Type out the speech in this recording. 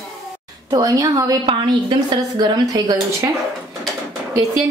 તો અહીંયા હવે પાણી એકદમ સરસ ગરમ થઈ ગયું છે. ગેસિયન.